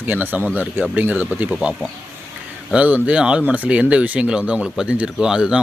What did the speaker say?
என்ன சம்மந்தம் இருக்குது அப்படிங்கிறத பற்றி இப்போ பார்ப்போம். அதாவது வந்து ஆள் மனசில் எந்த விஷயங்களை வந்து அவங்களுக்கு பதிஞ்சிருக்கோ அதுதான்.